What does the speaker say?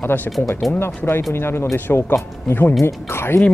果たして今回どんなフライトになるのでしょうか。日本に帰り。